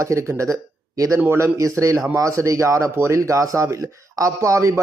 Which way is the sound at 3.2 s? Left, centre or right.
Right.